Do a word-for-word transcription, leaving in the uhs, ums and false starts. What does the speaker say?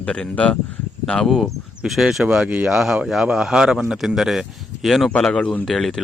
ಆದ್ದರಿಂದ ನಾವು ವಿಶೇಷವಾಗಿ ಯಾವ ಯಾವ ಆಹಾರವನ್ನು ತಿಂದರೆ ಏನು ಫಲಗಳು ಅಂತೇಳಿ.